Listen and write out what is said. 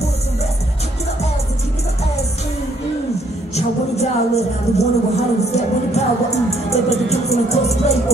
차원이 달라. The one who was that when power. They better come from cosplay.